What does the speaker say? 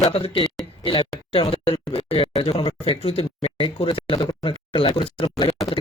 আপনাদেরকে এই লাইভটা আমাদের যখন আমরা ফ্যাক্টরিতে মেক করেছিলাম তখন একটা লাইভ করেছিলাম, লাইভে আপনাদেরকে।